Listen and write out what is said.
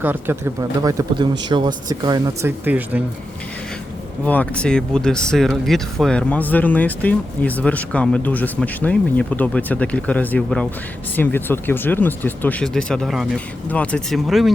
Картки АТБ. Давайте подивимося, що вас цікавить на цей тиждень. В акції буде сир від Ферма зернистий із вершками, дуже смачний. Мені подобається, декілька разів брав. 7% жирності, 160 грамів, 27 гривень.